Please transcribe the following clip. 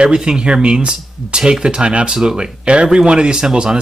Everything here means, take the time, absolutely. Every one of these symbols on